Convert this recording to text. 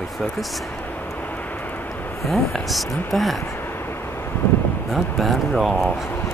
Focus. Yes, not bad. Not bad at all.